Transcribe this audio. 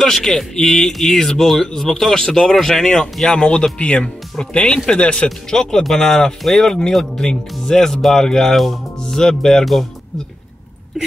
Podrške i zbog toga što se dobro ženio, ja mogu da pijem Protein 50, chocolate banana, flavored milk drink, Zesbargov, Zbergov.